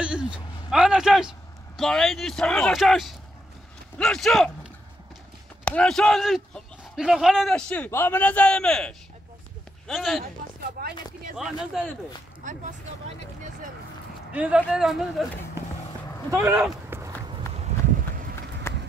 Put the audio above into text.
انا چش. کاری نیست. انا چش. نشو. نشو. دیگه خانه داشتی. بابا نزنیمش. نزنیم. بابا نزنیمش. این زده نه زده. تو برم.